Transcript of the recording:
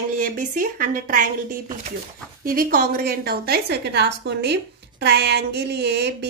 ABC and triangle DPQ ఇవి congruent అవుతాయి. So ఇక్కడ రాసుకోండి, ట్రయాంగిల్.